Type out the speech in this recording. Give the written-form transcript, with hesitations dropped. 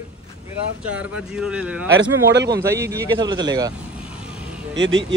फिर आप 4 बार 0 ले लेना। अरे इसमें मॉडल कौन सा है? ये कैसे पता चलेगा? ये।